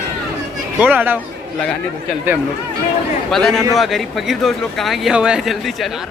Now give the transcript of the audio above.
छोड़ो हटाओ, लगाने तो चलते हम लोग। पता नहीं हम लोग गरीब फकीर दोस्त लोग कहाँ गया हुआ है, जल्दी चलो।